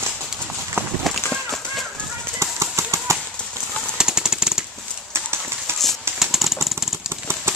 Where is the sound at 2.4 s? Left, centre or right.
Right.